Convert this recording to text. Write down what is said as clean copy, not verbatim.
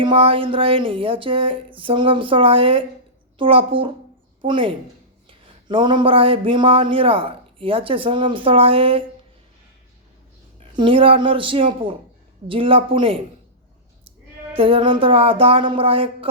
भीमा इंद्रायणी याचे संगमस्थळ आहे तुळापूर, पुणे. 9 नंबर आहे भीमा नीरा याचे संगमस्थळ आहे नीरा नरसिंहपूर, जिल्हा पुणे. त्याच्यानंतर 10 नंबर आहे.